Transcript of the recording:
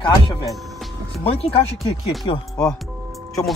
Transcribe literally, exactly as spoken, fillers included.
Encaixa, velho. Esse banco encaixa aqui, aqui, aqui, ó. Ó. Deixa eu mostrar.